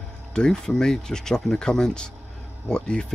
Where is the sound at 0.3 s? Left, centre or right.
Centre.